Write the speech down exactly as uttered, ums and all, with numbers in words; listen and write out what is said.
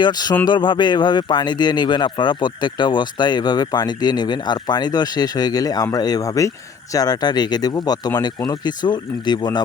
সুন্দরভাবে এভাবে পানি দিয়ে নেবেন আপনারা, প্রত্যেকটা অবস্থায় এভাবে পানি দিয়ে নেবেন। আর পানি দেওয়া শেষ হয়ে গেলে আমরা এভাবেই চারাটা রেখে দেবো, বর্তমানে কোনো কিছু দিব না।